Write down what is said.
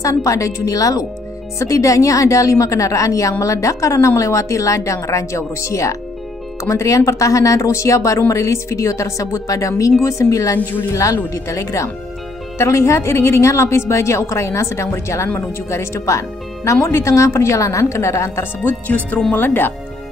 Pada Juni lalu, setidaknya ada 5 kendaraan yang meledak karena melewati ladang ranjau Rusia. Kementerian Pertahanan Rusia baru merilis video tersebut pada Minggu 9 Juli lalu di Telegram. Terlihat iring-iringan lapis baja Ukraina sedang berjalan menuju garis depan. Namun di tengah perjalanan kendaraan tersebut justru meledak.